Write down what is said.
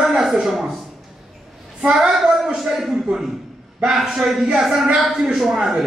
دست شماست. فقط باید مشتری پول کنی، بخشای دیگه اصلا ربطی به شما نداره.